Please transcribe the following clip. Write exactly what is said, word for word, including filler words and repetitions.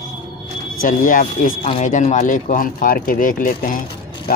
चलिए अब इस अमेजन वाले को हम फाड़ के देख लेते हैं। तो।